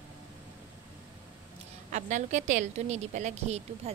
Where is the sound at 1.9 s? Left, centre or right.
Right.